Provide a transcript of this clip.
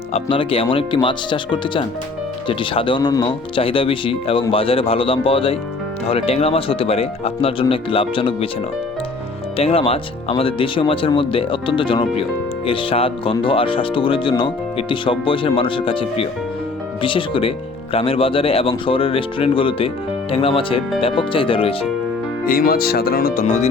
আপনারা কি এমন একটি মাছ চাষ করতে চান যেটি স্বাদে অনন্য, চাহিদা বেশি এবং বাজারে ভালো দাম পাওয়া যায়? তাহলে ট্যাংরা মাছ হতে পারে আপনার জন্য একটি লাভজনক বেছে নেওয়া। ট্যাংরা মাছ আমাদের দেশীয় মাছের মধ্যে অত্যন্ত জনপ্রিয়। এর স্বাদ, গন্ধ আর স্বাস্থ্যগুণের জন্য এটি সব বয়সের মানুষের কাছে প্রিয়। বিশেষ করে গ্রামের বাজারে এবং শহরের রেস্টুরেন্টগুলোতে ট্যাংরা মাছের ব্যাপক চাহিদা রয়েছে। এই মাছ সাধারণত নদী।